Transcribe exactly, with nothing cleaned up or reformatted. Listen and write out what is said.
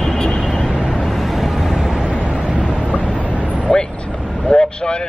Wait. Walk sign.